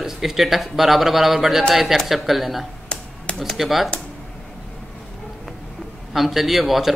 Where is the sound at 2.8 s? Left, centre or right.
Left.